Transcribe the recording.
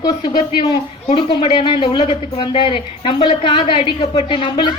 சுகத்தையும் கொடுக்கும்படியா இந்த உலகத்துக்கு வந்தாரு. நம்மளுக்காக அடிக்கப்பட்டு நம்மளுக்கு.